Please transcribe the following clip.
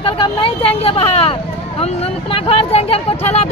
हम नहीं जाएंगे बाहर, हम अपना घर जाएंगे, हमको ठेला।